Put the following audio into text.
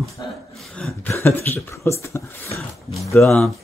Да, это же просто... Да.